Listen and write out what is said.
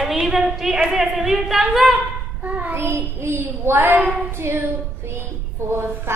Leave a, Isaiah, say leave a thumbs up. Bye. 1, 2, 3, 4, 5.